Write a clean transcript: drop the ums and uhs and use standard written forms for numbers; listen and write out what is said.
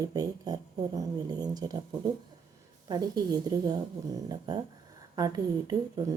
పై కర్పూరం వెలిగించేటప్పుడు పడికి ఎదురుగా ఉండక అటు ఇటు.